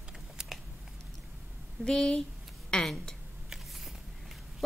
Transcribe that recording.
The end.